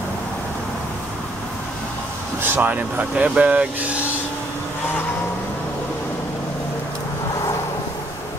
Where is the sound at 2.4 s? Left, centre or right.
Right.